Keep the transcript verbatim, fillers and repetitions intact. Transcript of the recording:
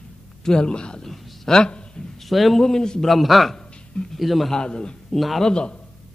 Twelve Mahajanas. Huh? Swayambhu means Brahma is a Mahajana. Narada.